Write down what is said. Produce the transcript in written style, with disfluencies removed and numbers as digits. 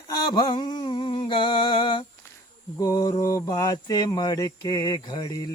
अभंग, गोरोबाचे मडके घडिले.